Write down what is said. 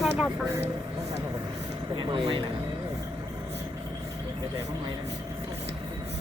ใช่ดอกปัง แม่นของใหม่ล่ะ ไปแต่ของใหม่นั่น